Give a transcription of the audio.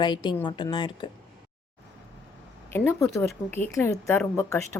Writing மட்டும்தான் இருக்குது. என்னை பொறுத்த வரைக்கும் கேக்கில் எழுத ரொம்ப கஷ்டம்.